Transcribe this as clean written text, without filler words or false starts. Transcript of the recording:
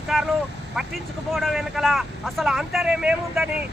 అధికారులు పట్టించుకుపోవడం వెనకల అసలు అంతర్యం ఏముందని.